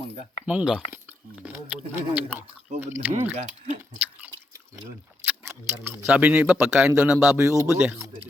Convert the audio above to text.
Mangga. Mangga. Ubod na mangga. Ubod na mangga. Yun. Sabi ni iba, pagkain daw ng baboy ubod eh.